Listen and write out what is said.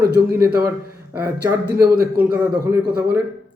জঙ্গি নেতা আবার 4 দিনের মধ্যে কলকাতা দখলের কথা বলেন।